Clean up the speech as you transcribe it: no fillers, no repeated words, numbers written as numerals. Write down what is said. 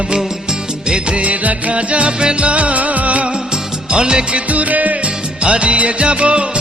বেঁধে রাখা যাবে না, অনেক দূরে হারিয়ে যাব।